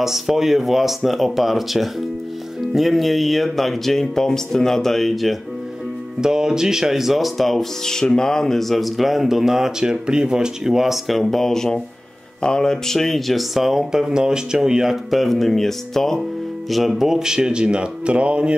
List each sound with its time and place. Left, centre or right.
0.0 s speech: centre
6.2 s speech: centre
16.7 s speech: centre; by 18.5 s right